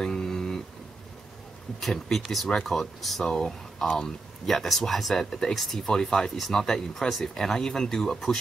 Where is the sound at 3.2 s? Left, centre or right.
Centre.